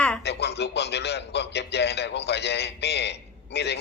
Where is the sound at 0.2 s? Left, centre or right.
Left.